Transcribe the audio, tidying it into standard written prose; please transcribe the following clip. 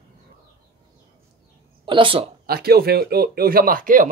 Olha só, aqui eu venho, eu já marquei, ó.